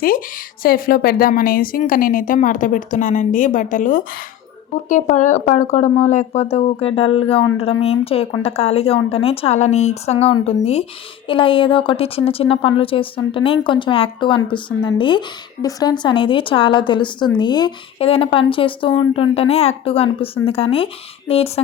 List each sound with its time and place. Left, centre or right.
0.6 s a woman's voice: left